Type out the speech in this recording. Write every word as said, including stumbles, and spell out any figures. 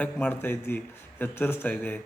ಮಾಡ್ತಾ ಇದ್ದಿ, ಎತ್ತರಿಸ್ತಾ ಇದೆ.